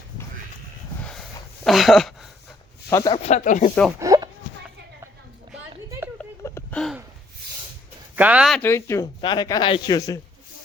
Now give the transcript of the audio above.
ફટાફટ નહીં તો કાં તૂટ્યું? તારે કાં આખ્યું છે?